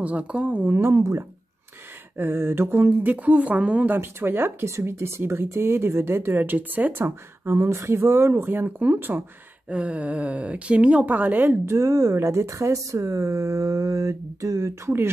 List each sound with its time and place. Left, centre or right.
0.0 s speech: right
0.7 s speech: right
2.1 s speech: right
4.6 s speech: right
7.6 s speech: right
9.7 s speech: centre; by 11.6 s right
11.6 s speech: right